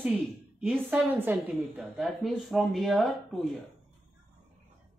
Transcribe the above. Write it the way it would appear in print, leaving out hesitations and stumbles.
C is 7 centimeter. That means from here to here.